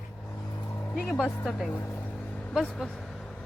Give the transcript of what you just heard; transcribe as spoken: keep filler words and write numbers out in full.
ठीक आहे, बस चटईवर बस बस.